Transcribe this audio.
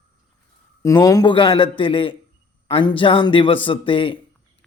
നോമ്പുകാലത്തിലെ അഞ്ചാം ദിവസത്തെ.